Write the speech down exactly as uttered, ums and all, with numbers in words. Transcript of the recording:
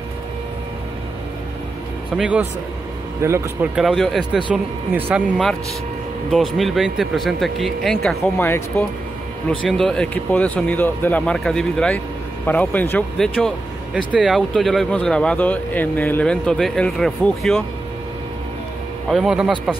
Pues amigos de Locos por el Car Audio, este es un Nissan March dos mil veinte presente aquí en Cajoma Expo, luciendo equipo de sonido de la marca D B Drive para Open Show. De hecho, este auto ya lo habíamos grabado en el evento de El Refugio. Habíamos nada más pasado.